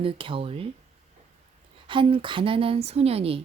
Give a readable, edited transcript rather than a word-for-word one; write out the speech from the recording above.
어느 겨울 한 가난한 소년이